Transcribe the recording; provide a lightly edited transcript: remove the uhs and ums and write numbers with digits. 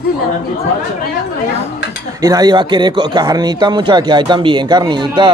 Y nadie va a querer carnita, muchacha, que hay también carnita.